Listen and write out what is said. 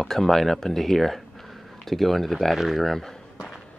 Combine up into here to go into the battery room.